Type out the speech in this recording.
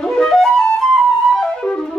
(no speech)